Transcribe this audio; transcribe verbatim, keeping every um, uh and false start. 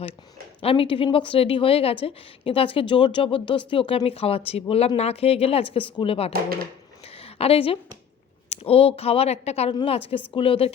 হয়। আমি tiffin box ready হয়ে গেছে, কিন্তু আজকে জোর জবরদস্তি ওকে আমি খাওয়াচ্ছি। বললাম না খেয়ে গেলে আজকে স্কুলে পাঠাবো না। আর এই যে ও খাওয়ার একটা কারণ হলো আজকে স্কুলে ওদের।